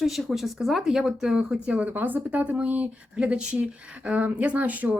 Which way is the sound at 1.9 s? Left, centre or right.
Right.